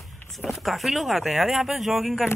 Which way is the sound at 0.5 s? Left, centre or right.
Centre.